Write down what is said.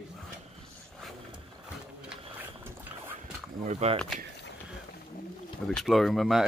And we're back with exploring with Matt.